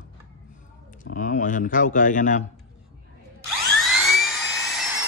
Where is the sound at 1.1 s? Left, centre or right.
Left.